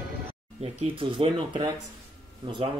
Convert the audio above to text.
Y aquí, pues bueno, cracks, nos vamos.